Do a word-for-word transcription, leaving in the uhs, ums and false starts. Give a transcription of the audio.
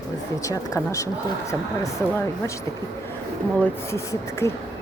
Ось дівчатка нашим хлопцям пересилають. Бачите, такі молодці сітки.